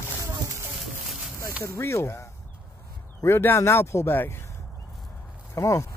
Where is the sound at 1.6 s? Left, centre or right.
Left.